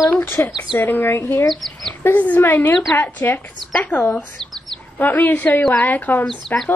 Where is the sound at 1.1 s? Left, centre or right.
Left.